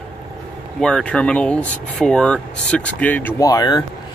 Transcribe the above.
Wire terminals for 6 gauge wire.